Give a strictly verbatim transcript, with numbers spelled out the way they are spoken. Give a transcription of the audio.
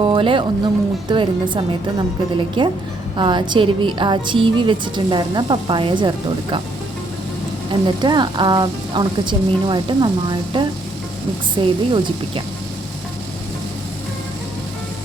പോലെ ഒന്ന് മൂത്ത് വരുന്ന സമയത്ത് നമുക്കിതിലേക്ക് ചെരുവി ചീവി വെച്ചിട്ടുണ്ടായിരുന്ന പപ്പായ ചേർത്ത് കൊടുക്കാം. എന്നിട്ട് ഉണക്ക ചെമ്മീനുമായിട്ട് നന്നായിട്ട് മിക്സ് ചെയ്ത് യോജിപ്പിക്കാം.